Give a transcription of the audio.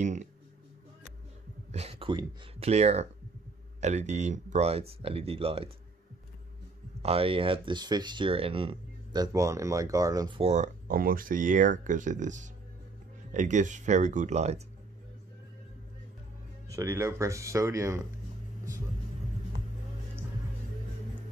Clear LED, bright LED light. I had this fixture in that one in my garden for almost a year because it gives very good light. So the low pressure sodium.